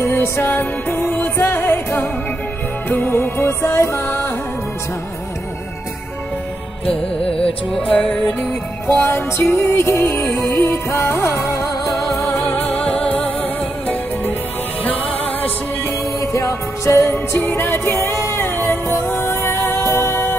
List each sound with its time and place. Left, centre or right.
0.0 s music: left
7.2 s music: centre
8.8 s music: left
12.4 s music: left
16.2 s music: left